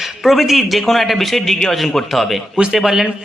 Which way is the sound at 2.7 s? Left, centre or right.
Centre.